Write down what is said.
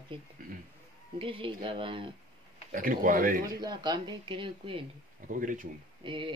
Ngese iga ba. Lakini kwabeire. Ori gakambekera ekwende. Akobekera echuma. Eh.